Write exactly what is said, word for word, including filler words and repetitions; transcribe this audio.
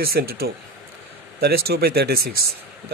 Six into two, that is two by thirty-six.